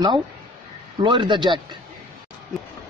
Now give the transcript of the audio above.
Now lower the jack.